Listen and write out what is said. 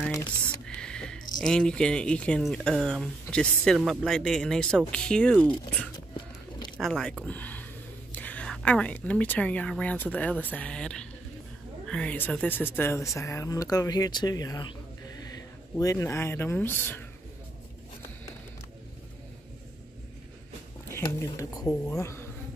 Nice. And you can just sit them up like that, and they so cute. I like them. All right, let me turn y'all around to the other side. All right, so this is the other side. I'm gonna look over here too, y'all. Wooden items. Hanging decor.